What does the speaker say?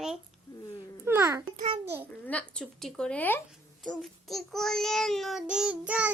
মা থাকে। না, চুপটি করে। চুপটি করে নদীর জল।